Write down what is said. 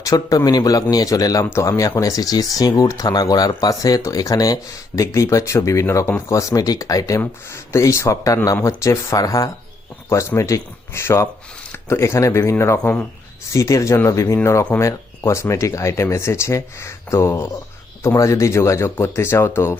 ছোট্ট mini blog নিয়ে চলে এলাম। তো আমি এখন এসেছি সিঙ্গুর থানাগড়ার পাশে। তো এখানে দেখতেই পাচ্ছ বিভিন্ন রকম কসমেটিক আইটেম। তো এই শপটার নাম হচ্ছে ফারহা কসমেটিক শপ। তো এখানে বিভিন্ন রকম শীতের জন্য বিভিন্ন রকমের কসমেটিক আইটেম এসেছে। তো তোমরা যদি যোগাযোগ করতে চাও তো।